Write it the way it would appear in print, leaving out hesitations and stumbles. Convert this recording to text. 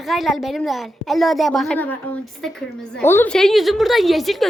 Arkadaşlar benim de var. Hello de bakayım. Onun da var. Onunkisi de kırmızı. Oğlum senin yüzün buradan yeşil.